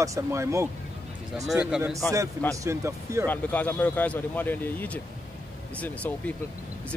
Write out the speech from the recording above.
At my mouth. It's America, man. Themselves in the strength of fear. And because America is what the modern day Egypt. You see me? So people, you see.